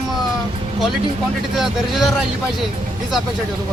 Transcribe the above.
Quality, quantity दर्जेदार राहिली पाहिजे, हीच अपेक्षा ठेवतो.